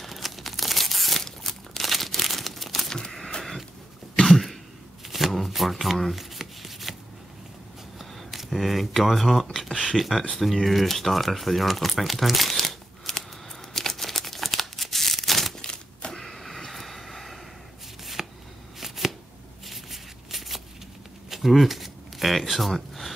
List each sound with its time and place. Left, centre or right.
0.0 s tearing: centre
1.2 s crumpling: centre
4.2 s cough: centre
5.0 s shuffling cards: centre
5.5 s speech: centre
6.1 s shuffling cards: centre
8.0 s speech: centre
13.7 s crumpling: centre
15.6 s a sound: left
16.1 s vehicle: centre
18.2 s shuffling cards: centre
19.6 s a sound: centre